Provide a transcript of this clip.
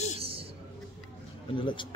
And it looks